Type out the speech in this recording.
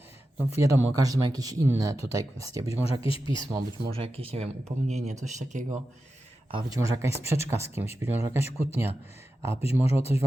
No wiadomo, każdy ma jakieś inne tutaj kwestie. Być może jakieś pismo, być może jakieś, nie wiem, upomnienie, coś takiego, a być może jakaś sprzeczka z kimś, być może jakaś kłótnia, a być może o coś.